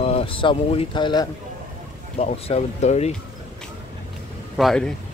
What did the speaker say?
Samui, Thailand, about 7:30 Friday.